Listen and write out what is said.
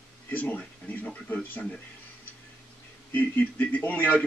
His money, and he's not prepared to send it. The only argument.